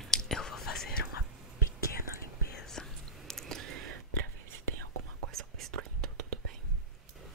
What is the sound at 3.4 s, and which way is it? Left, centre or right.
Whispering, right.